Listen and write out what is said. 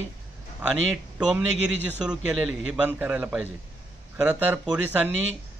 आणि टोमणेगिरी जी सुरू केलेली ही बंद करायला पाहिजे. खरं तर पोलिसांनी.